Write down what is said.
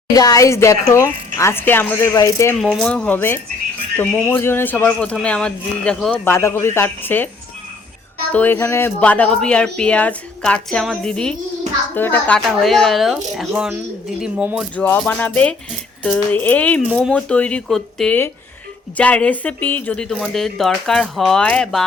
Guys দেখো, আজকে আমাদের বাড়িতে মোমো হবে। তো মোমোর জন্য সবার প্রথমে আমার দিদি দেখো বাঁধাকপি কাটছে। তো এখানে বাঁধাকপি আর পেঁয়াজ কাটছে আমার দিদি। তো এটা কাটা হয়ে গেল, এখন দিদি মোমো ড্র বানাবে। তো এই মোমো তৈরি করতে যা রেসিপি যদি তোমাদের দরকার হয় বা।